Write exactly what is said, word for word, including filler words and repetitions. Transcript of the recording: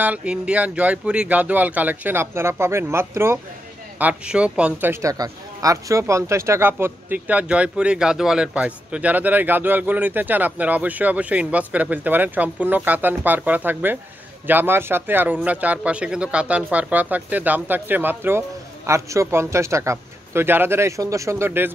Indian Jaipuri Gadwal collection আপনারা পাবেন মাত্র আটশো পঞ্চাশ টাকা। আটশো পঞ্চাশ টাকা প্রত্যেকটা জয়পুরি গাদোয়ালের প্রাইস। তো যারা যারা এই গাদোয়ালগুলো নিতে চান আপনারা অবশ্যই অবশ্যই ইনবক্স করে ফেলতে পারেন। সম্পূর্ণ কাতান পার করা থাকবে জামার সাথে, আর অন্য চারপাশে কিন্তু কাতান পার করা থাকছে। দাম থাকছে মাত্র আটশো পঞ্চাশ টাকা। তো যারা যারা এই সুন্দর সুন্দর ড্রেস।